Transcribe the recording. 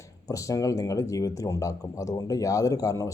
പ്രശ്നങ്ങൾ നിങ്ങളുടെ ജീവിതത്തിൽ ഉണ്ടാക്കും. അതുകൊണ്ട് യാതൊരു കാരണവശാലും.